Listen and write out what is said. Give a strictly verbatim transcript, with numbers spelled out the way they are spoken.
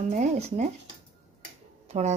मैं इसमें थोड़ा।